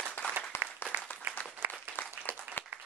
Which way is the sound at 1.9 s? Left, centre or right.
Left.